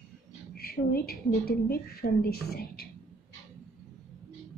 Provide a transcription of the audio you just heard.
Show it little bit from this side.